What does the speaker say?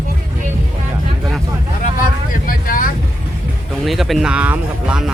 นี่ขออนุญาตนี่ก็น่าสน ตรงนี้ก็เป็นน้ำครับร้าน